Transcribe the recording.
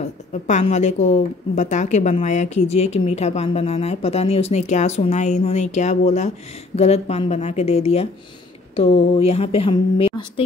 पान वाले को बता के बनवाया कीजिए कि मीठा पान बनाना है। पता नहीं उसने क्या सुना, इन्होंने क्या बोला, गलत पान बना के दे दिया। तो यहाँ पे हम नाश्ते।